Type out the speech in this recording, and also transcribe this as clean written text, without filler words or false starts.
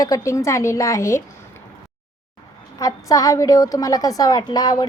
Cutting झालेलं आहे. आजचा हा व्हिडिओ तुम्हाला कसा वाटला? आवडला?